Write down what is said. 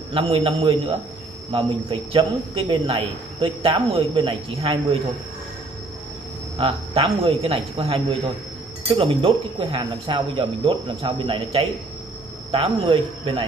50-50 nữa, mà mình phải chấm cái bên này tới 80, bên này chỉ 20 thôi. 80 cái này chỉ có 20 thôi. Tức là mình đốt cái que hàn làm sao bây giờ mình đốt làm sao bên này nó cháy 80, bên này.